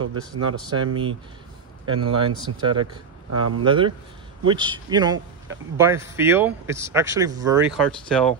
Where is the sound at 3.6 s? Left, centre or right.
Centre.